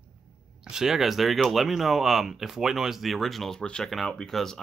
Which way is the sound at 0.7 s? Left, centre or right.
Centre.